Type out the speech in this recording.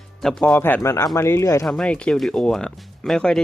แต่พอ patch มันอัพมาเรื่อยๆทำให้เคลดิโออ่ะไม่ค่อยได้